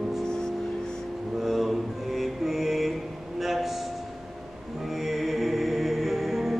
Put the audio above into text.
Well, maybe next year.